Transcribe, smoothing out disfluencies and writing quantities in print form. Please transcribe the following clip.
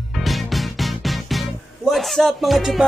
What's up mga chupa?